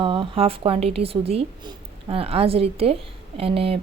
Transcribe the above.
Half quantity સુધી આ જ રીતે એને.